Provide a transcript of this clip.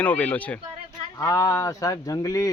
એનો વેલો છે. આ સાહેબ જંગલી.